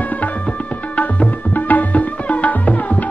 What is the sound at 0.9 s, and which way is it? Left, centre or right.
Tabla, left.